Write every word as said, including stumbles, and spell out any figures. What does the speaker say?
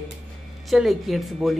चलिए किड्स बोलिए।